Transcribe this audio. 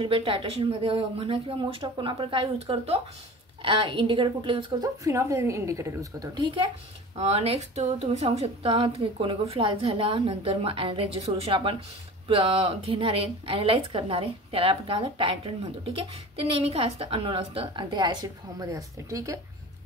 टायट्रेशनमध्ये म्हणा किंवा most of कोण आपण काय यूज करतो, इंडिकेटर कुठले यूज करतो? फिनॉल्फथॅलिन इंडिकेटर यूज करतो. ठीक आहे. नेक्स्ट तुम्ही सांगू शकता की कोनिकल फ्लास्क झाला, नंतर मग ॲनालाइज सोल्युशन आपण घेणार आहे, ॲनालाइज करणार आहे, त्याला आपण काय म्हणतो? टायट्रंट म्हणतो. ठीक आहे. ते नेहमी काय असतं? अननोन असतं आणि ते ॲसिड फॉर्ममध्ये असतं. ठीक आहे.